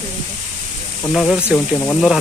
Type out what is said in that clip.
117, 100.